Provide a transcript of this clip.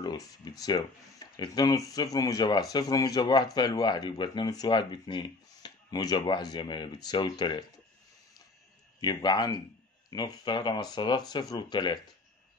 الأس بتساوي 2 أس 0 موجب 1، 0 موجب 1 فيها الواحد، يبقى 2 أس 1 ب2، موجب 1 زي ما هي بتساوي 3. يبقى عند نقطة تقاطع مع الصادات 0 و3.